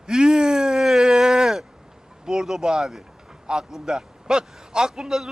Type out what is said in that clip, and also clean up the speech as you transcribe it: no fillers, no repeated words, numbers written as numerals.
Yeah! Bordo mavi. Aklımda. Bak aklımda.